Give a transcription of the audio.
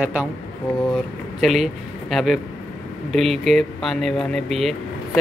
रहता हूँ। और चलिए यहाँ पे ड्रिल के पाने वाने भी है।